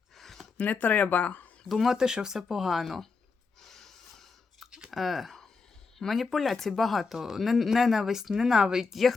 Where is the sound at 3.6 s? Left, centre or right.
Centre.